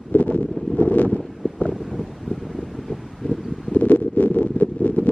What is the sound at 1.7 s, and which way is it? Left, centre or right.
Wind, centre.